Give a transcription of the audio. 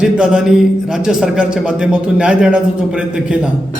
अजितदादांनी राज्य सरकारच्या माध्यमातून न्याय देण्याचा जो प्रयत्न केला.